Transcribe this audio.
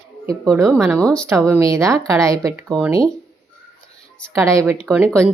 ఇప్పుడు మనము స్టవ్ మీద కడాయి పెట్టుకొని కొంచెం.